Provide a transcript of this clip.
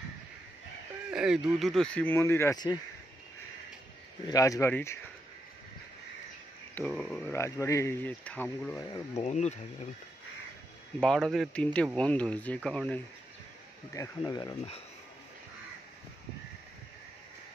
এই দুটো শিব মন্দির আছে রাজবাড়ির। তো রাজবাড়ির এই যে থামগুলো বন্ধ থাকে এখন, 12টা থেকে 3টে বন্ধ, যে কারণে দেখানো গেল না।